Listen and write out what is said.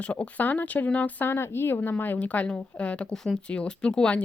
Оксана, чарівна Оксана, і вона має унікальну таку функцію спілкування.